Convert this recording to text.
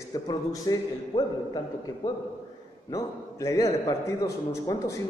Produce el pueblo, en tanto que pueblo, ¿no? La idea de partidos, unos cuantos.